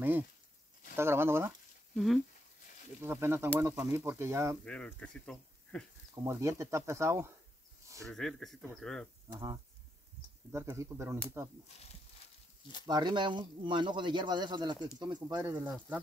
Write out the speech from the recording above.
Mí. Está grabando, ¿verdad? Estos apenas están buenos para mí porque ya... Mira el quesito. Como el diente está pesado. Pero sí, el quesito para que veas. Ajá. Está el quesito, pero necesita... Barrime un manojo de hierba de esas de las que quitó mi compadre de las plantas.